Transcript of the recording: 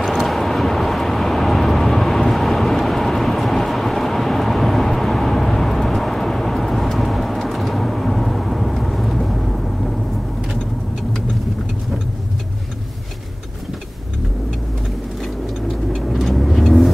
(no speech)